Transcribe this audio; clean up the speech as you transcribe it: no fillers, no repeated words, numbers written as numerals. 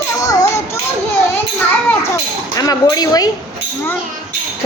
ઓલો ચોર છે, એને મારવા જાઉં. આમાં ગોળી હોય? હા.